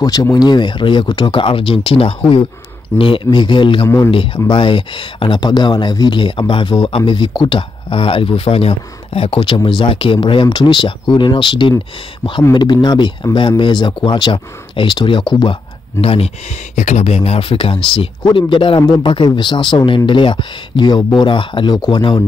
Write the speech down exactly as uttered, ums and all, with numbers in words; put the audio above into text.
Kocha mwenyewe raia kutoka Argentina, huyu ni Miguel Gamondi ambaye anapagawa na vile ambavyo amevikuta uh, alivyofanya uh, kocha mwenzake raia Mtunisia, huyu ni Nasreddine Mohamed bin Nabi ambaye ameweza kuacha uh, historia kubwa ndani ya klabu ya Young Africans. Huu ni mjadala ambao mpaka hivi sasa unaendelea juu ya ubora aliokuwa nao.